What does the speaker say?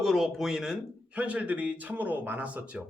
보이는 현실들이 참으로 많았었죠.